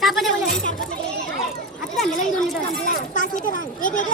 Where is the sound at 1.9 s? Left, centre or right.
Centre.